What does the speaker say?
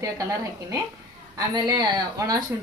Colour ಹಾಕಿನಿ. ಆಮೇಲೆ ಒಣ ಶುಂಠಿ.